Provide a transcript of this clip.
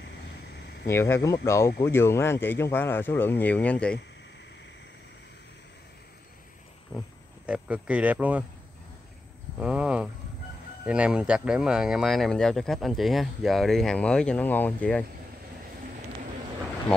Nhiều theo cái mức độ của vườn á anh chị, chứ không phải là số lượng nhiều nha anh chị. Đẹp, cực kỳ đẹp luôn á. Đó. Thì này mình chặt để mà ngày mai này mình giao cho khách anh chị ha. Giờ đi hàng mới cho nó ngon anh chị ơi.